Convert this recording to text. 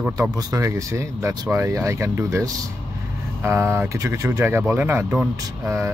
করতে অভ্যস্ত হয়ে গেছি, that's why I can do this. কিছু কিছু জায়গা বলে না, ডোন্ট.